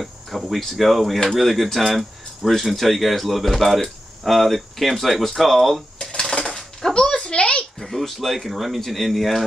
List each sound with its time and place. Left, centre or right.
0.0 s speech: centre
5.9 s dishes: centre
6.9 s a sound: left
7.8 s speech: centre